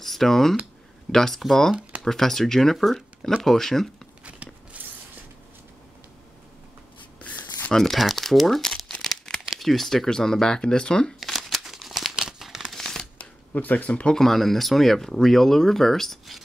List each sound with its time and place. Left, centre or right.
0.0 s speech: centre
1.8 s a sound: right
2.0 s speech: centre
4.2 s biting: right
4.7 s zipper: right
7.2 s writing: left
7.7 s speech: centre
11.3 s a sound: centre
11.7 s crumpling: centre
12.7 s a sound: centre
13.2 s speech: left
14.1 s speech: centre